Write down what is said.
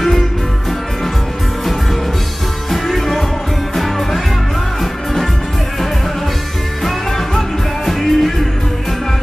Sweet home Alabama, yeah. Lord, I love you about you. Yes, I.